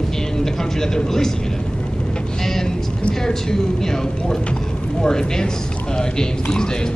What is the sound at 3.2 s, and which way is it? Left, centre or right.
Speech, centre.